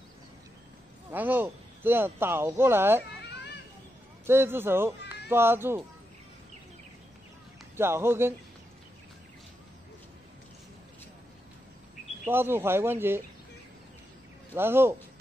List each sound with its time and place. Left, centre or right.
1.1 s speech: centre
4.3 s speech: centre
7.7 s speech: centre
12.3 s speech: centre
14.5 s speech: centre